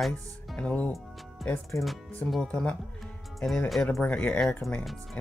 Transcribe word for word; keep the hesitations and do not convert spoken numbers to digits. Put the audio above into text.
And a little S Pen symbol will come up, and then it'll bring up your air commands.